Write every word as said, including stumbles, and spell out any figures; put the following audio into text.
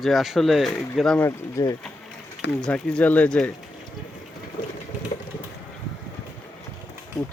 যে আসলে গ্রামের যে ঝাঁকি জালে যে।